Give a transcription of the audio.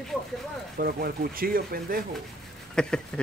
Pero con el cuchillo, pendejo.